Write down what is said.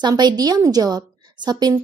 Sampai dia menjawab,